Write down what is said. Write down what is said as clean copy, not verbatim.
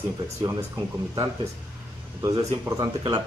Infecciones concomitantes. Entonces es importante que la